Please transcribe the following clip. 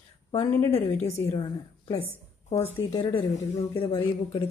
വണ്ണിന്റെ derivative zero ആണ്, plus cos തീറ്റയുടെ ഡെറിവേറ്റീവ് നിങ്ങൾക്ക് ഇതുപോലെ ഈ ബുക്ക്.